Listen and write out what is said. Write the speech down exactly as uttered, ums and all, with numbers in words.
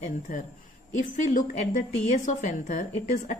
Anther. If we look at the T S of anther, it is a